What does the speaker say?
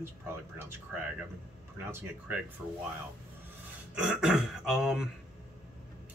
It's probably pronounced Krag. I've been pronouncing it Krag for a while.